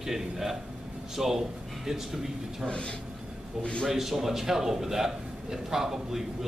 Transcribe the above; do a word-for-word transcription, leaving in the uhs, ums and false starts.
Indicating that, so it's to be determined. But we've raised so much hell over that, it probably will.